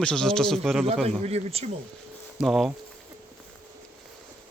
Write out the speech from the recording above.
Myślę, że z czasów PRL na pewno. By nie wytrzymał. No.